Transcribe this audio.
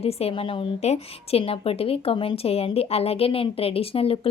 ఏమైనా ఉంటే చిన్నప్పటివి కామెంట్ చేయండి. అలాగే నేను ట్రెడిషనల్ లుక్.